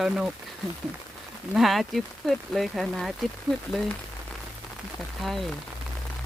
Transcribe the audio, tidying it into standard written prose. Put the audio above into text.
นก หนาจิตพืชเลยค่ะหนาจิตพืชเลย ตะไคร้